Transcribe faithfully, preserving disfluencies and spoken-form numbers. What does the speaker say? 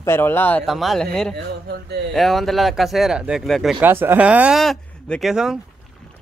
Perolada de tamales, mire. Esos son de... Esos son de la casera, de, de, de casa. ¿De qué son?